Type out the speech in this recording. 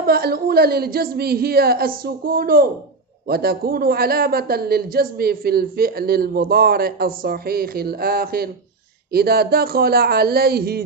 Al-ula lil jazmi hiya as-sukunu wa takunu alamatan lil jazmi fil fi'l al-mudari' as-sahih al-akhir idza dakhala alaihi.